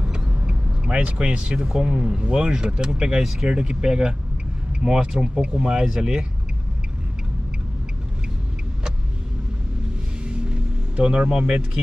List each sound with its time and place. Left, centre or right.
0.0 s vehicle: centre
1.8 s speech: centre
10.2 s music: centre